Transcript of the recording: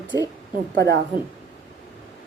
130 ஆகும்.